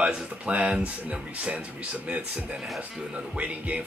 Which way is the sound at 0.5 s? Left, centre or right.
Right.